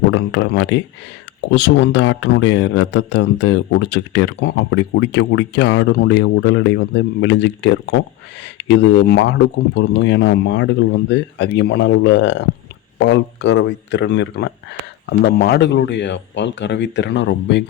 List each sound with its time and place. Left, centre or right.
0.1 s speech: left